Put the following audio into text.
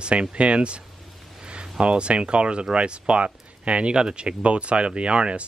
Same pins, all the same colors at the right spot, and you got to check both sides of the harness.